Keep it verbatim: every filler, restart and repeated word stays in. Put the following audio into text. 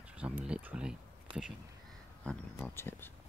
Because I'm literally fishing under my rod tips.